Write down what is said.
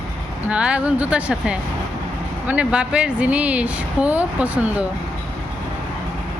আর একজন জুতার সাথে, মানে বাপের জিনিস খুব পছন্দ।